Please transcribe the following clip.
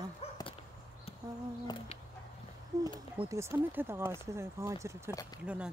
어떻게 산 밑에다가 세상에 강아지를 저렇게 길러놔.